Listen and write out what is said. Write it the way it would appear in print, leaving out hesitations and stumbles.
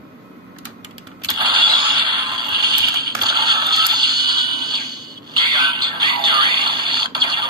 Gigant victory.